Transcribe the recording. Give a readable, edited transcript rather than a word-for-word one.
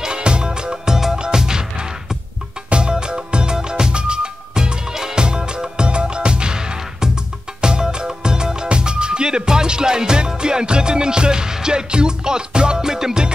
Jede Punchline sitzt wie ein Tritt in den Schritt. J-Cube Ostblock mit dem dicken.